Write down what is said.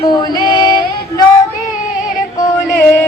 মূলে নদীর কোলে।